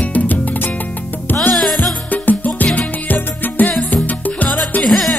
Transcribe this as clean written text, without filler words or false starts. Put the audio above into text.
أنا وقيمني يا بنت الناس راكي.